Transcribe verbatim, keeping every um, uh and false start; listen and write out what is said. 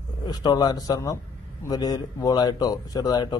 ഇഷ്ടമുള്ള അനുസരണം വലിയ ബോളായിട്ടോ ചെറുതായിട്ടോ.